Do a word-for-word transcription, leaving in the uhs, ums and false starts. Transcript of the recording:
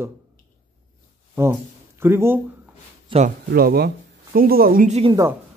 어, 그리고 자, 일로 와봐. 송도가 움직인다.